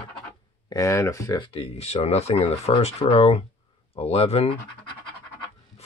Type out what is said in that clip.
And a 50. So nothing in the first row. 11,